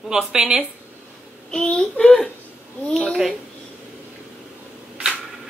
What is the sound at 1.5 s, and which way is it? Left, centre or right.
Speech, centre.